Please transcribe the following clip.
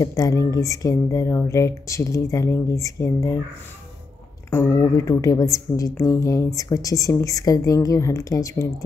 डालेंगे इसके अंदर और रेड चिल्ली डालेंगे इसके अंदर, वो भी 2 टेबल स्पून जितनी है। इसको अच्छे से मिक्स कर देंगे और हल्की आंच में रख देंगे।